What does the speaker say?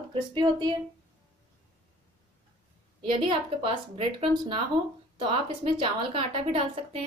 Crispy होती है। यदि आपके पास ब्रेड क्रम्स ना हो तो आप इसमें चावल का आटा भी डाल सकते हैं।